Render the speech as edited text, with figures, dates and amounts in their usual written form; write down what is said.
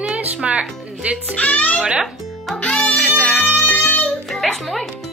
Is, maar dit is het geworden. Ik vind het best mooi.